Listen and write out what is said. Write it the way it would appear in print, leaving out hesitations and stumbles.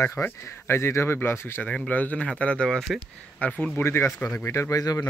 রাখা হয়। আর এই যে এটা হবে ব্লাউজ পিসটা, দেখেন ব্লাউজের জন্য হাতারা দেওয়া আছে আর ফুল বডিতে কাজ করা থাকবে। এটার প্রাইস হবে।